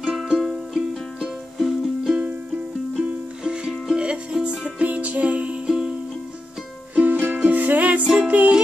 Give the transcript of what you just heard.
If it's the BJ's, if it's the